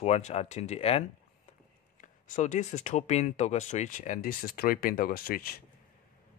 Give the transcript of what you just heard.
Watch until the end. So this is 2-pin toggle switch and this is 3-pin toggle switch.